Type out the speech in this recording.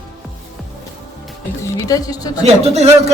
Coś widać jeszcze? Nie, tutaj zaraz.